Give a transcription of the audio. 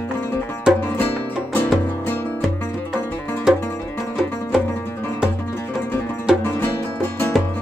(no speech)